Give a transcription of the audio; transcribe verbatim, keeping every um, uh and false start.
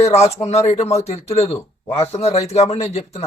రాసుకుంటున్నారో ఏంటో మాకు తెలుస్తలేదు. వాస్తవంగా రైతు కాబట్టి నేను చెప్తున్నా.